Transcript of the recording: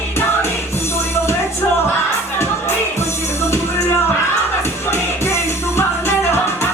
숨소리가 외쳐. 현실에서 불려. 게임 똑바로 내려.